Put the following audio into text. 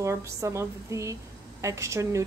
Absorb some of the extra